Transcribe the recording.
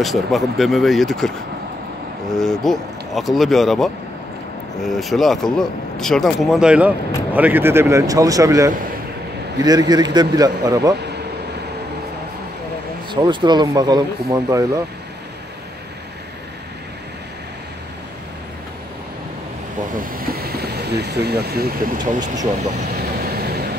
Arkadaşlar bakın BMW 740. Bu akıllı bir araba. Şöyle akıllı. Dışarıdan kumandayla hareket edebilen, çalışabilen, ileri geri giden bir araba. Çalıştıralım bakalım kumandayla. Bakın direksiyon yatıyor, kendi çalıştı şu anda.